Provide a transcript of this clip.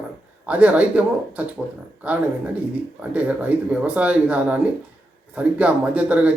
అదే రైతు ఏమో చచ్చిపోతున్నాడు. కారణం ఏంటంటే ఇది. అంటే రైతు వ్యవసాయ విధానాన్ని సరిగ్గా మధ్యతరగతి.